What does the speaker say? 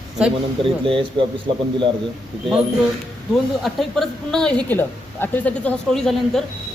आणि मग नंतर इथले SP ऑफिसला पण दिला अर्ज तिथे? मग 2 28 परत पुन्हा हे केलं. 28 तारखेचा हा स्टोरी झाल्यानंतर.